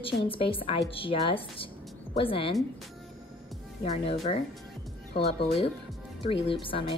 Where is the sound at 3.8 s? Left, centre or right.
Left.